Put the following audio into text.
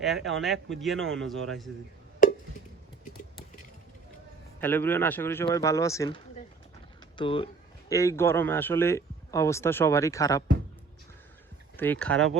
অনেক দিয়ে না অন্য জ্বর আইছে। হ্যালো এভরিওয়ান, আশা করি সবাই ভালো আছেন। তো এই গরমে আসলে অবস্থা সবারই খারাপ। তো এই খারাপ।